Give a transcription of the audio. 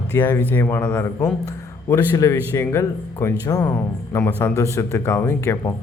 அத்தியாவசியமானதாக இருக்கும். ஒரு சில விஷயங்கள் கொஞ்சம் நம்ம சந்தோஷத்துக்காகவும் கேட்போம்.